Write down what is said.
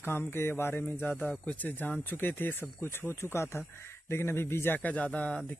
काम के बारे में ज़्यादा कुछ जान चुके थे, सब कुछ हो चुका था, लेकिन अभी वीज़ा का ज़्यादा।